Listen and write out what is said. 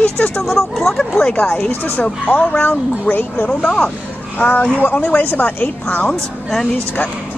He's just a little plug-and-play guy. He's just an all-round great little dog. He only weighs about 8 pounds, and he's got